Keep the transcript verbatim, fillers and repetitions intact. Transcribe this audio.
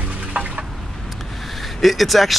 It's actually